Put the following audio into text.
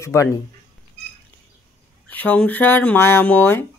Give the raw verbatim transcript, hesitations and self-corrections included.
বাণী। সংসার মায়াময়।